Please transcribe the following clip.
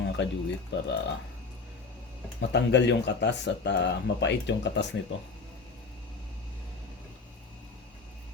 Mga kajuit, para matanggal yung katas at mapait yung katas nito.